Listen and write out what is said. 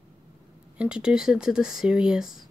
Introduced into the series.